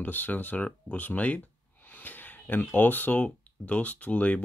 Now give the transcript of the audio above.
The sensor was made, and also those two labels.